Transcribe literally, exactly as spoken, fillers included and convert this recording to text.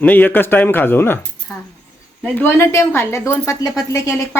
नाही, एकच टाइम खा जाऊ ना. हा, नाही, दोन टाइम खाल्ले, दोन पतले पतले केले.